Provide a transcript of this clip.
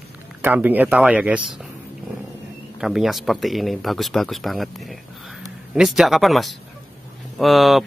Kambing etawa ya guys. Kambingnya seperti ini, bagus-bagus banget. Ini sejak kapan, Mas?